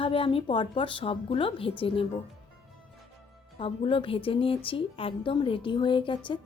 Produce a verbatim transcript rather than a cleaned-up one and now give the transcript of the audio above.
ভাবে আমি পরপর সবগুলো ভেজে নেব। সবগুলো ভেজে নিয়েছি, একদম রেডি হয়ে গেছে।